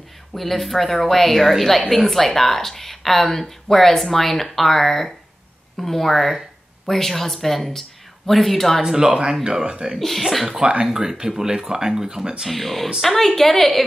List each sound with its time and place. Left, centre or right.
0.3 s speech: centre
8.8 s speech: right
9.9 s speech: centre
10.8 s speech: centre
12.4 s speech: centre